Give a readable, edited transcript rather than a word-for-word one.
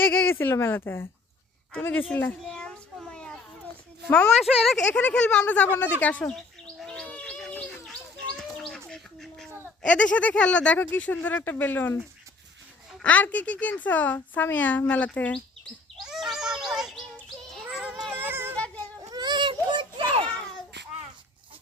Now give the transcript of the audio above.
কে কে গেছিল মেলাতে? তুমি গেছিলা? মামা আসো, এরা এখানে খেলবো, আমরা যাবো না দিকে আসো। এদের সাথে খেলো, দেখো কি সুন্দর একটা বেলুন। আর কি কি কিনছো সামিয়া মেলাতে?